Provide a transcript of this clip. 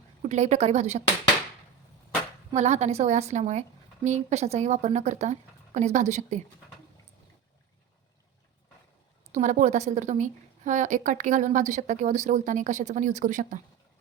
कुठल्याही प्रकारे भाजू शकता. मला हाताने सवय असल्यामुळे मी कशाचाही वापर न करता कणीस भाजू शकते. तुम्हाला पोळत असेल तर तुम्ही एक काटकी घालून भाजू शकता किंवा दुसरं उलताने कशाचं पण यूज करू शकता.